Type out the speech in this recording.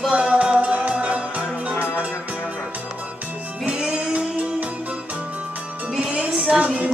Bisa.